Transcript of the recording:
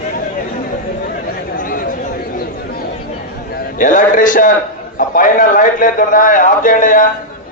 Electrician ఆ పైన light లేదు, ఆఫ్ చేయండి అయ్యా.